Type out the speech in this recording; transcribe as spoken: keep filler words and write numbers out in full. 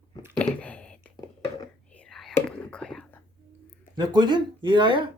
Evet. Hira'ya bunu koyalım. Ne koydun Hira'ya?